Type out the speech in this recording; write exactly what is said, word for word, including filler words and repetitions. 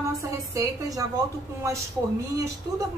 Nossa receita, já volto com as forminhas, tudo.